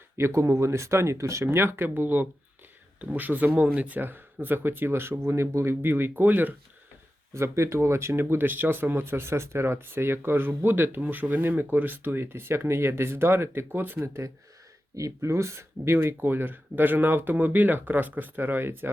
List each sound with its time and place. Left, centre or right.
0.2 s speech: right
7.3 s speech: right
14.9 s speech: right